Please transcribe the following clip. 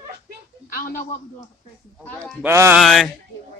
I don't know what we're doing for Christmas. Bye. Bye.